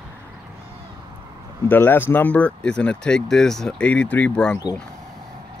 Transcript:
The last number is gonna take this 83 Bronco.